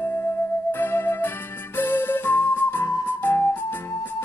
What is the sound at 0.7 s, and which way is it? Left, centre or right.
Music, left.